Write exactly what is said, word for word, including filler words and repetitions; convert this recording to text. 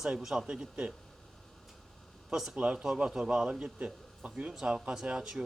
Kasayı boşalttı gitti. Fıstıkları torba torba alıp gitti. Bak görüyor musun abi, kasayı açıyor.